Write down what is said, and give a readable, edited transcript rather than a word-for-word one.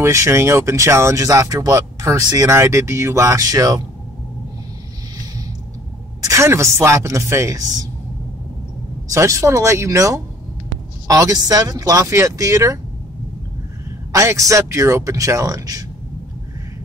Issuing open challenges after what Percy and I did to you last show. It's kind of a slap in the face. So I just want to let you know, August 7th, Lafayette Theater, I accept your open challenge.